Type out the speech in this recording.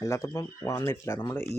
അല്ലാത്തപ്പം വന്നിട്ടില്ല. നമ്മൾ ഈ.